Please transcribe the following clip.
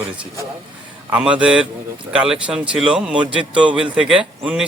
করেছি। আমাদের কালেকশন ছিল মসজিদ তহবিল থেকে।